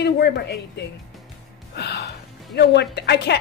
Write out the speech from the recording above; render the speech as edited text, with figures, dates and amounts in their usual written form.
Need to worry about anything. You know what? I can't.